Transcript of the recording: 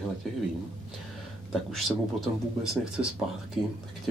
Těch vín, tak už se mu potom vůbec nechce zpátky k